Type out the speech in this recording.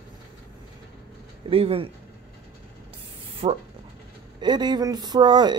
It even